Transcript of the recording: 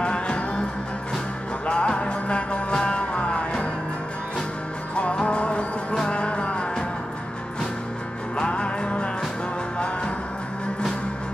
I am the lion and the lamb. I am part of the plan. I am the lion and the lamb.